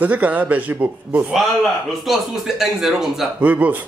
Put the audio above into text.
C'était Canada, Belgique, boss. Voilà, le score, c'est 1-0 comme ça. Oui, boss.